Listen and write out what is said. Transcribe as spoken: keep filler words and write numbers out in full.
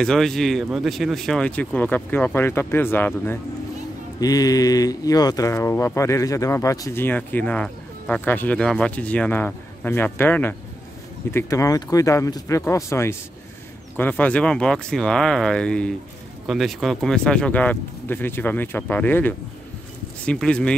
Mas hoje eu deixei no chão aí, tinha que colocar porque o aparelho tá pesado, né? E, e outra, o aparelho já deu uma batidinha aqui na... A caixa já deu uma batidinha na, na minha perna. E tem que tomar muito cuidado, muitas precauções. Quando eu fazer o unboxing lá e quando eu, quando eu começar a jogar definitivamente o aparelho, simplesmente